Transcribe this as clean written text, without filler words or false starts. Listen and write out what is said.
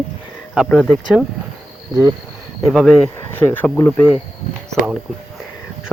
আপনারা দেখছেন যে এভাবে সে সবগুলো পেয়ে, আসসালামু আলাইকুম।